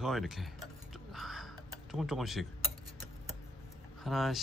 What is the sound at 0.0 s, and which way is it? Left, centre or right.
Speech, centre.